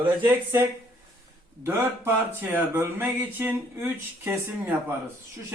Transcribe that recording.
Böleceksek 4 parçaya bölmek için 3 kesim yaparız. Şu